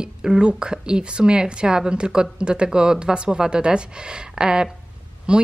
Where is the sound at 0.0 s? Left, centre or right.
Centre.